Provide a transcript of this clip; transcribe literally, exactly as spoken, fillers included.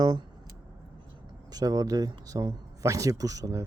Przewody są fajnie puszczone.